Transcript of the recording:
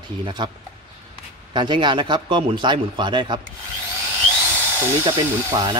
นะครับ การใช้งานนะครับก็หมุนซ้ายหมุนขวาได้ครับ ตรงนี้จะเป็นหมุนขวานะ